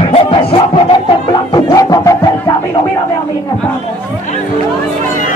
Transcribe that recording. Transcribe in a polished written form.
Empezó a poner temblar tu cuerpo desde el camino. Mírame a mí en esta noche.